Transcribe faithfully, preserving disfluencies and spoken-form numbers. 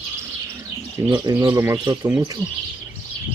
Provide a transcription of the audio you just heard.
Y no, y no lo maltrato mucho.